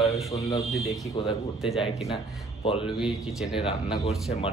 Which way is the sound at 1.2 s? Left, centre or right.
Centre.